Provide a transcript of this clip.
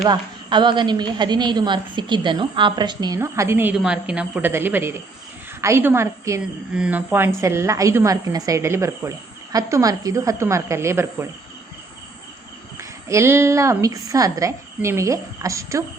ಅಲ್ವಾ? ಆವಾಗ ನಿಮಗೆ 15 ಮಾರ್ಕ್ ಸಿಕ್ಕಿದ್ದನ್ನು ಆ ಪ್ರಶ್ನೆಯನ್ನು 15 ಮಾರ್ಕಿನ ಪುಟದಲ್ಲಿ ಬರೀರಿ. 5 ಮಾರ್ಕಿನ ಪಾಯಿಂಟ್ಸ್ ಎಲ್ಲ 5 ಮಾರ್ಕಿನ ಸೈಡಲ್ಲಿ ಬರ್ಕೊಳ್ಳಿ. 10 ಮಾರ್ಕಿದು 10 ಮಾರ್ಕಲ್ಲೇ ಬರ್ಕೊಳ್ಳಿ. ಎಲ್ಲ ಮಿಕ್ಸ್ ಆದರೆ ನಿಮಗೆ ಅಷ್ಟು.